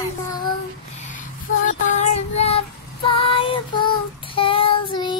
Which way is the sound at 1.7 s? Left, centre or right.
Centre.